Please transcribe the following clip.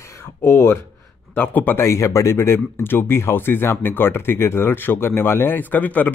और तो आपको पता ही है बड़े बड़े जो भी हाउसेज हैं अपने Q3 के रिजल्ट शो करने वाले हैं। इसका भी।